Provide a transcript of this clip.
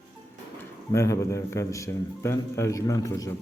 Merhaba değerli kardeşlerim. Ben Ercüment Hoca.